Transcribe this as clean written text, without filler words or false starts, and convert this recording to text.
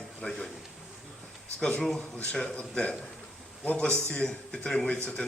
Районі. Скажу лише одне. В області підтримується.